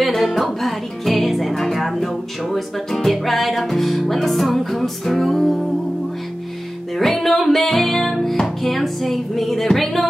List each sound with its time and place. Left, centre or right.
0.0 s music: centre
7.0 s music: centre